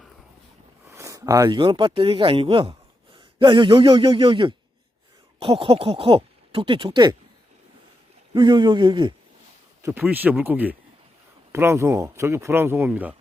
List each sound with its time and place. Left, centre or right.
0.9 s speech: centre
8.3 s speech: centre
9.8 s speech: centre